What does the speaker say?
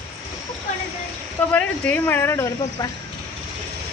पप्पा रडतोय, मला रडवलं पप्पा.